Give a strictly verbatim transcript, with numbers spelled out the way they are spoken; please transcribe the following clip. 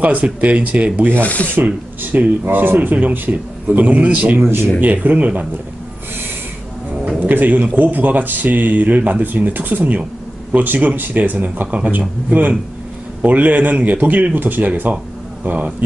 깎았을 때 인체에 무해한 수술 실, 아. 시술용 실, 그 그 녹는 실, 녹는 실. 예, 그런 걸 만들어요. 그래서 이거는 고부가가치를 만들 수 있는 특수섬유로 지금 시대에서는 각광하죠. 음. 이건 원래는 이게 독일부터 시작해서 어,